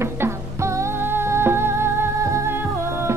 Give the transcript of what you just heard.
Down. Oh.